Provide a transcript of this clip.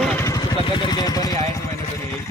ప్రతి ఒక్కరికి ఏ పని ఆయాసమైనటువంటి.